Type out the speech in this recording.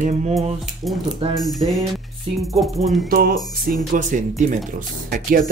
Tenemos un total de 5.5 centímetros. Aquí atrás.